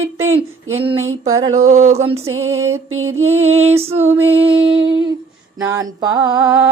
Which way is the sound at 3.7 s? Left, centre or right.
Right.